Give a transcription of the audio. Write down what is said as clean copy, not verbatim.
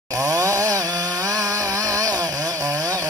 (no speech)